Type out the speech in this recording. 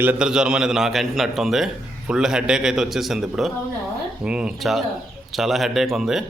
వీళ్ళిద్దరు జ్వరం అనేది నాకు అంటినట్టుంది. ఫుల్ హెడేక్ అయితే వచ్చేసింది ఇప్పుడు. చాలా హెడేక్ ఉంది.